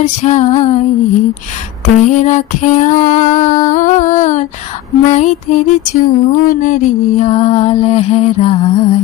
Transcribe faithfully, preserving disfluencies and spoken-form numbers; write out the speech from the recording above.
छाई तेरा ख्याल, माई तेरी चुनरिया लहराई।